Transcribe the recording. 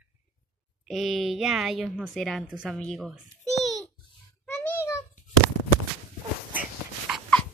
Ya ellos no serán tus amigos. Sí, amigos.